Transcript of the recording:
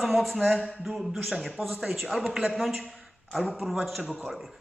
Mocne duszenie. Pozostaje Ci albo klepnąć, albo próbować czegokolwiek.